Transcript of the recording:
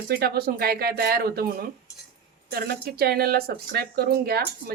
पिठापासून काय काय तयार होतं म्हणून. तर नक्कीच चॅनलला सबस्क्राईब करून घ्या.